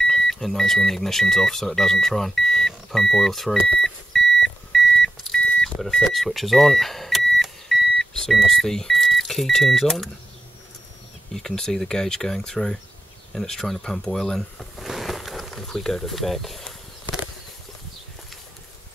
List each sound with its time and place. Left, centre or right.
0.0 s speech: centre
3.6 s beep: centre
5.4 s vehicle: left
5.8 s speech: centre
7.1 s power windows: centre
8.0 s vehicle: centre
8.5 s speech: centre
8.9 s beep: centre
9.5 s speech: centre
11.3 s speech: centre
14.9 s boat: centre
15.5 s a sound: centre
16.1 s speech: centre